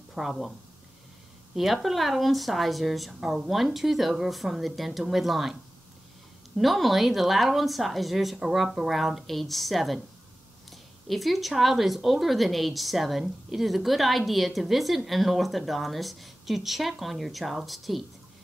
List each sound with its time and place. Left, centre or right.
0.1 s speech: centre
1.5 s speech: centre